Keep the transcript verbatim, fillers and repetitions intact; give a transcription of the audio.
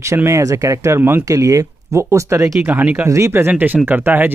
में as a character monk के लिए वो उस तरह की कहानी का रिप्रेजेंटेशन करता है।